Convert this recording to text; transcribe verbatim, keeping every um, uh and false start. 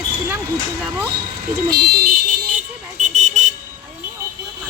এসেছিলাম ঘুরতে যাবো, কিছু মেডিসিন লিখিয়ে নিয়েছে, ব্যাস এইটুকুই। আর এমনি ও পুরো।